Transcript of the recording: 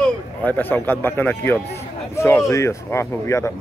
Olha, pessoal, um gado bacana aqui, ó. Do seu Osias. Ó, noviada.